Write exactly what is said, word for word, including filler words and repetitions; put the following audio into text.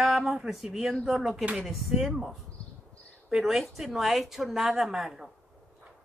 Estábamos recibiendo lo que merecemos, pero este no ha hecho nada malo.